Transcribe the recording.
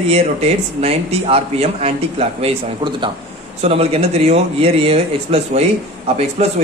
A rotates 90 RPM anti clockwise அவன் கொடுத்துட்டான். So நம்மளுக்கு என்ன தெரியும்? Gear A X plus Y. அப்போ X plus.